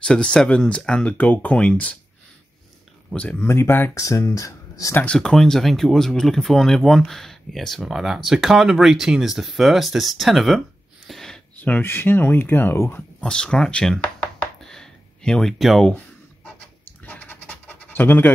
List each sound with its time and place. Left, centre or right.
0.0 s speech: centre
3.3 s speech: left
3.9 s speech: left
5.0 s speech: centre
11.1 s a sound: centre
11.5 s a sound: left
11.8 s speech: left
13.2 s speech: centre
14.0 s chopping: left
14.6 s a sound: centre
15.6 s speech: centre
16.8 s scratch: left